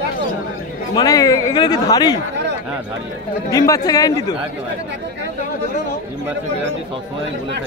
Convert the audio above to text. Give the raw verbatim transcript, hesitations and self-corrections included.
মানে এ- এগুলো কি ধাড়ি? হ্যাঁ, ধাড়ি আছে। ডিম বাচ্চা গ্যারান্টি তো? একদম একদম, ডিম বাচ্চা গ্যারান্টি সবসময় বলে থাকি।